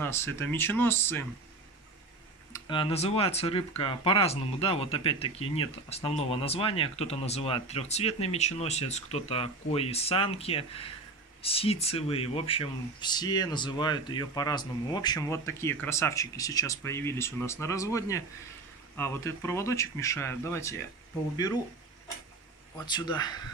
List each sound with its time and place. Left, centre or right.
0.0 s speech: centre
2.5 s speech: centre
22.8 s speech: centre